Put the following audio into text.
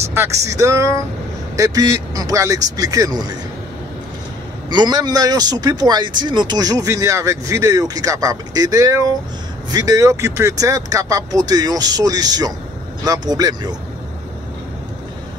Aksidan an, epi m pral eksplike nou li. Nou menm nan Yon Soupi pou Ayiti, nou toujou vini avèk videyo ki kapab ede w, videyo ki petèt kapab pote yon solisyon nan pwoblèm yo.